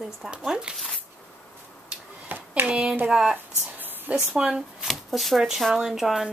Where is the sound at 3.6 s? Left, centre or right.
Right.